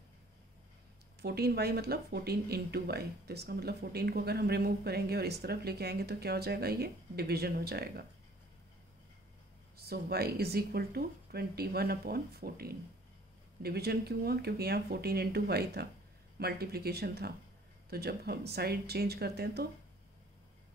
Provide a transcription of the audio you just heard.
14y मतलब 14 into Y, तो इसका मतलब 14 को अगर हम रिमूव करेंगे और इस तरफ लेके आएंगे तो क्या हो जाएगा, ये डिवीजन हो जाएगा। So y is equal to 21 upon 14। Division क्यों हुआ? क्योंकि यहाँ 14 इंटू वाई था, मल्टीप्लिकेशन था, तो जब हम साइड चेंज करते हैं तो।